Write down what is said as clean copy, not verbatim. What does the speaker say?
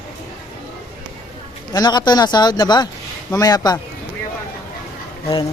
Ano ka to, nasahod na ba? Mamaya pa. Ayan.